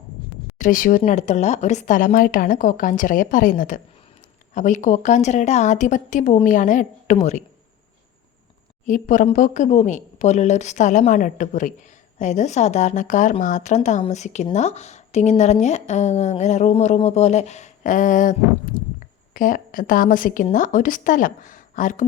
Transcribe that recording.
തൃശ്ശൂരിനടുത്തുള്ള ഒരു സ്ഥലമായിട്ടാണ് കോക്കാഞ്ചിറയെ പറയുന്നത്. അപ്പോൾ ഈ കോക്കാഞ്ചിറയുടെ ആധിപത്യ ഭൂമിയാണ് എട്ടുമുറി. ഈ പുറമ്പോക്ക് ഭൂമി പോലുള്ള ഒരു സ്ഥലമാണ് എട്ടുമുറി. അതായത് സാധാരണക്കാർ മാത്രം താമസിക്കുന്ന, തിങ്ങി നിറഞ്ഞ് ഇങ്ങനെ റൂം റൂം പോലെ ഒക്കെ താമസിക്കുന്ന ഒരു സ്ഥലം. ആർക്കും.